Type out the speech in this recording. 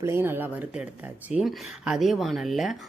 நல்லா வறுத்து எடுத்தாச்சு. அதே வானலில்.